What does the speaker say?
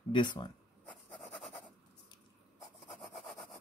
This one.